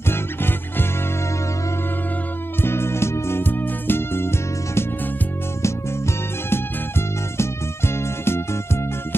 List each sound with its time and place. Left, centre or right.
0.1 s music: left
2.6 s music: left
6.5 s music: left